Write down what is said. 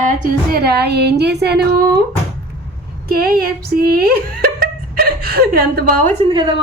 చూసారా ఏం చేశాను? KFC ఎంత బాగా వచ్చింది కదా.